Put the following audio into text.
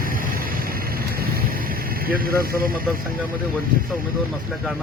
केज विधानसभा मतदारसंघामध्ये वंचितचा उमेदवार नसल्या.